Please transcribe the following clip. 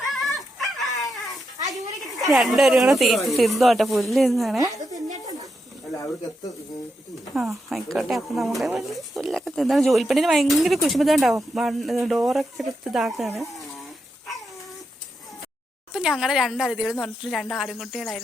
രണ്ടുപേരും കൂടെ തീറ്റ തിന്നോട്ടെ, പുല്ല് തിന്നാണേ. ആ ആയിക്കോട്ടെ. അപ്പം നമുക്ക് പുല്ലൊക്കെ തിന്നാണ്. ജോലിപ്പണിന് ഭയങ്കര കുശുമത ഉണ്ടാവും. ഡോറൊക്കെ എടുത്ത് ഇതാക്കുകയാണ്. അപ്പം ഞങ്ങളുടെ രണ്ട് അതിഥികൾ എന്ന് പറഞ്ഞിട്ട് രണ്ട് ആടുംകുട്ടികളായിരുന്നു.